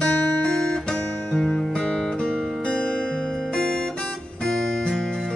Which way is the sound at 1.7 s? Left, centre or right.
Centre.